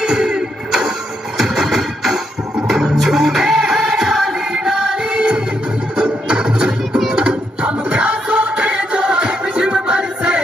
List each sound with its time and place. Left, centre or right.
0.0 s music: centre